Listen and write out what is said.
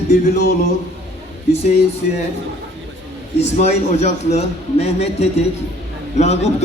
Bülbüloğlu, Hüseyin Süer, İsmail Ocaklı, Mehmet Tetik, Ragıp.